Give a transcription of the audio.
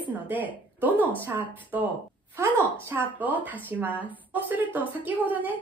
ですので、ドのシャープとファのシャープを足します。そうすると先ほどね、